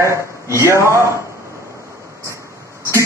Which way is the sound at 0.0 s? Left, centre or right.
Right.